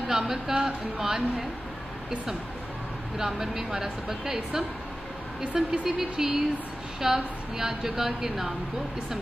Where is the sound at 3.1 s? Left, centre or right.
Centre.